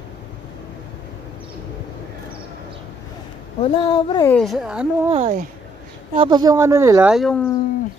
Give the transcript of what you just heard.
Wala pre, ano nga eh. Tapos yung ano nila, yung